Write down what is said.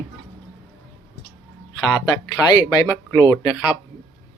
ข่าตะไคร้ใบมะกรูดนะครับ